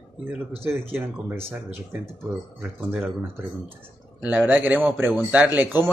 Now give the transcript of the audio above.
Y de lo que ustedes quieran conversar, de repente puedo responder algunas preguntas. La verdad queremos preguntarle cómo